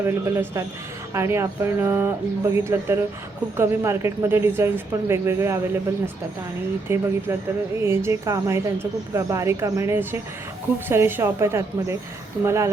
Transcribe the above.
Available असतात आणि आपण बघितलं तर खूप कमी मार्केटमध्ये डिझाईन्स पण वेगवेगळे अवेलेबल नसतात. आणि इथे बघितलं तर हे जे काम आहे त्यांचं खूप बारीक काम आहे आणि असे खूप सारे शॉप आहेत आतमध्ये तुम्हाला.